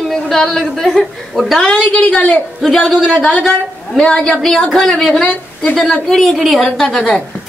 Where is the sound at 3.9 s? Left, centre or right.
Centre.